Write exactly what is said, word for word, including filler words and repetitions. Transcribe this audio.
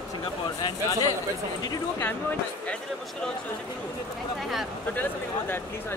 Singapore. And Alia, did you do a cameo in Ae Dil Hai Mushkil also? Is it true? Yes, I have. So tell us something about that, please.